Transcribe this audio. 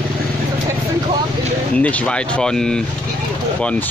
Nicht weit von